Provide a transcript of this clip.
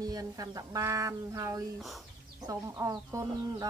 មានកាន់តែបានហើយសូមអរគុណ។